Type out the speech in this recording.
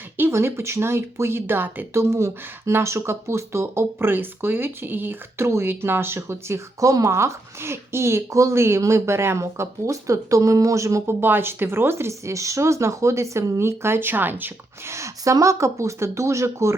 І вони починають поїдати. Тому нашу капусту оприскують, їх трують наших оцих комах. І коли ми беремо капусту, то ми можемо побачити в розрізі, що знаходиться в ній качанчик. Сама капуста дуже корисна.